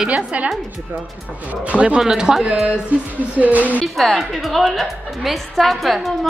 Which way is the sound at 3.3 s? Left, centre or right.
Right.